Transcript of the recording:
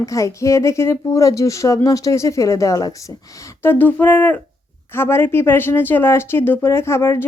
খাই, খেয়ে দেখি যে পুরো জুস সব নষ্ট হয়ে গেছে, ফেলে দেওয়া লাগছে। তো দুপুরের খাবারের প্রিপারেশনে চলে আসছি। দুপুরের খাবারের।